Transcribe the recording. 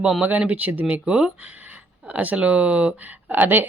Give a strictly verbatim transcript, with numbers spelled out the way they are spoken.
బొమ్మ కనిపించిద్ది మీకు. అసలు అదే.